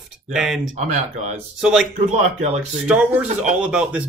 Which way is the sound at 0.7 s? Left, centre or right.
Right.